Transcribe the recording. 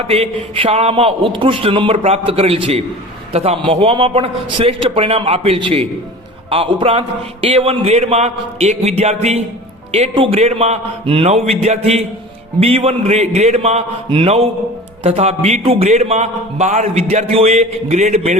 ખાતે શાળામાં ઉત્કૃષ્ટ નંબર પ્રાપ્ત કરેલ છે તથા મહુવામાં પણ શ્રેષ્ઠ પરિણામ આપેલ છે. આ ઉપરાંત A1 ગ્રેડમાં એક વિદ્યાર્થી, A2 ગ્રેડમાં નવ વિદ્યાર્થી, B1 ગ્રેડમાં નવ તથા B2 ગ્રેડમાં 12 વિદ્યાર્થીઓએ ગ્રેડ મેળવેલ.